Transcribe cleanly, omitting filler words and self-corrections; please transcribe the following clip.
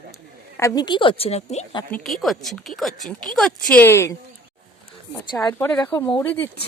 আপনি কি করছেন? আপনি আপনি কি করছেন? কি করছেন? কি করছেন? আচ্ছা, এরপরে দেখো মৌরি দিচ্ছে।